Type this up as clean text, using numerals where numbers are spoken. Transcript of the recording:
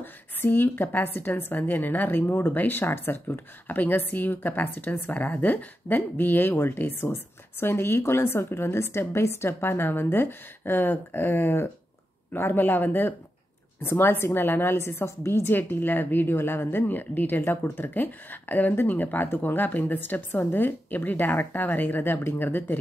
C capacitance வந்து என்னென்னா removed by short circuit. அப்போ இங்கே சி கெப்பாசிட்டன்ஸ் வராது. தென் VI voltage source. So இந்த ஈக்குவலன்ட் சர்க்யூட் வந்து ஸ்டெப் பை ஸ்டெப்பாக நான் வந்து நார்மலாக வந்து small signal analysis of பிஜேடியில் வீடியோவில் வந்து டீட்டெயில்டாக கொடுத்துருக்கேன். அதை வந்து நீங்கள் பார்த்துக்கோங்க. அப்போ இந்த ஸ்டெப்ஸ் வந்து எப்படி டேரெக்டாக வரைகிறது அப்படிங்கிறது தெரியும்.